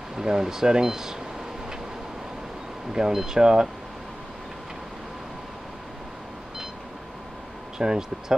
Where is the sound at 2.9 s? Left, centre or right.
Centre.